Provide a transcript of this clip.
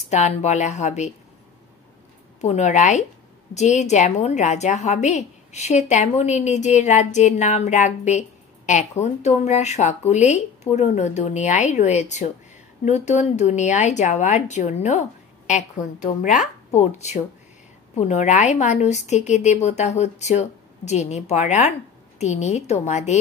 স্থান বলা হবে। পুনরায় যে যেমন রাজা হবে সে তেমনই নিজের রাজ্যের নাম রাখবে। এখন তোমরা সকলেই পুরনো দুনিয়ায় রয়েছ, নতুন দুনিয়ায় যাওয়ার জন্য এখন তোমরা পড়ছ। পুনরায় মানুষ থেকে দেবতা হচ্ছ। যিনি পড়ান তিনি তোমাদের।